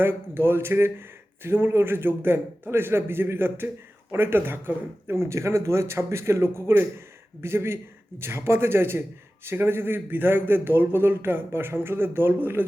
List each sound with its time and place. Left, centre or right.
0.0 s a man's voice: right